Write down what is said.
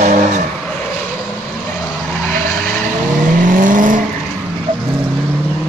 (no speech)